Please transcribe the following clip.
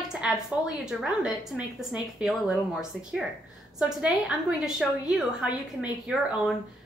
To add foliage around it to make the snake feel a little more secure. So today I'm going to show you how you can make your own